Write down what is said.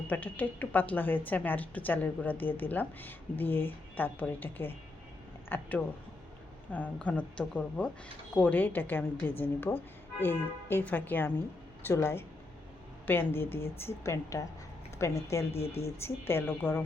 ব্যাটারটা একটু পাতলা হয়েছে, আমি আরেকটু চালের গুঁড়া দিয়ে দিলাম। দিয়ে তারপর এটাকে একটু ঘনত্ব করব, করে এটাকে আমি ভেজে নিব। এই ফাঁকে আমি চুলায় প্যান দিয়ে দিয়েছি, প্যানে তেল দিয়ে দিয়েছি, তেলও গরম।